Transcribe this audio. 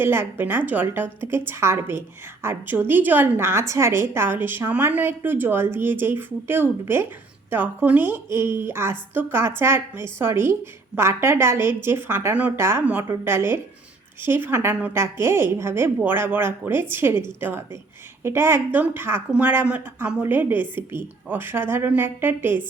লাগবে না, জলটা ওর থেকে ছাড়বে। আর যদি জল না ছাড়ে তাহলে সামান্য একটু জল দিয়ে যেই ফুটে উঠবে তখনই এই আস্ত কাঁচা বাটা ডালের যে ফাটানোটা, মটর ডালের সেই ফাটানোটাকে এইভাবে বড়া বড়া করে ছেড়ে দিতে হবে। এটা একদম ঠাকুমার আমলের রেসিপি, অসাধারণ একটা টেস্ট।